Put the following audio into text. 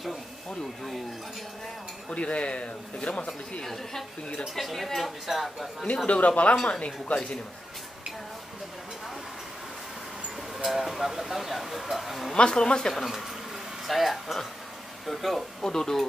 Oh, di ujung. Oh, di rel. Saya kira masak di sini, pinggiran. Di sini belum bisa buat masak. Ini udah berapa lama nih buka di sini, Mas? Udah berapa tahun ya? Lupa. Mas, kalau Mas siapa namanya? Saya. Dodo. Oh, Dodo.